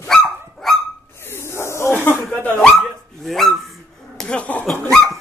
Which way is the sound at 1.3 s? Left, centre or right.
Left.